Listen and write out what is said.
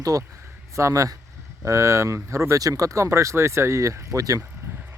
Саме рубячим катком пройшлися і потім.